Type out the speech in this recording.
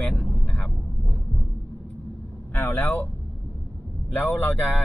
นะครับ อ้าวแล้วเราจะ